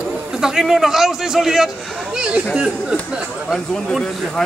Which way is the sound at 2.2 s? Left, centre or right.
Centre.